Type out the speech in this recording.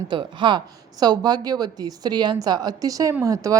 हा सौभाग्यवती स्त्रियांचा अतिशय महत्त्वाचा.